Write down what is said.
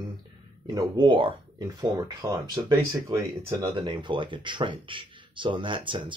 war in former times. So basically, it's another name for like a trench. So in that sense,